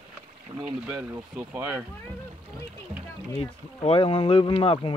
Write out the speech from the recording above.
I'm willing to bet it'll still fire. Needs oil and lube them up when